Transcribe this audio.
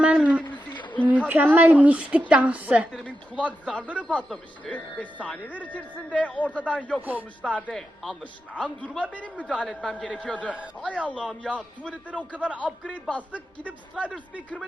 Mükemmel mistik dansı. Tuvaletlerimin kulak zarları patlamıştı ve saniyeler içerisinde ortadan yok olmuşlardı. Anlaşılan duruma benim müdahale etmem gerekiyordu. Hay Allah'ım ya, tuvaletlere o kadar upgrade bastık, gidip Strider Speaker'ın.